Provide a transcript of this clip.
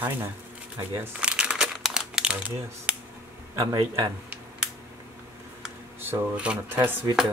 China, I guess. Right here, M8N. So we're gonna test with the